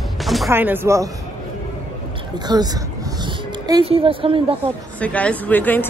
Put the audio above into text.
I'm crying as well because hay fever is coming back up. So guys, we're going to